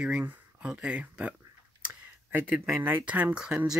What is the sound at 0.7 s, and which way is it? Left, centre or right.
Speech, centre.